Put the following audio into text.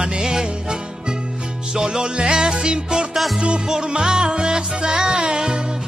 Manera, solo les importa su forma de ser.